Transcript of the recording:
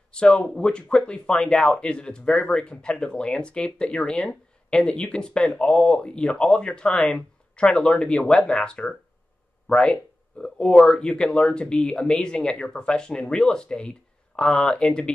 So what you quickly find out is that it's a very, very competitive landscape that you're in, and that you can spend all of your time trying to learn to be a webmaster, right? Or you can learn to be amazing at your profession in real estate and to be